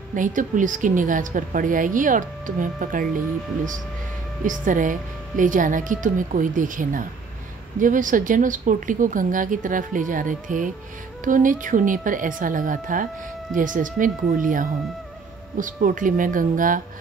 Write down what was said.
नहीं तो पुलिस की निगाह पर पड़ जाएगी और तुम्हें पकड़ लेगी पुलिस। इस तरह ले जाना कि तुम्हें कोई देखे ना। जब वे सज्जन उस पोटली को गंगा की तरफ ले जा रहे थे तो उन्हें छूने पर ऐसा लगा था जैसे इसमें गोलियां हों। उस पोटली में गंगा।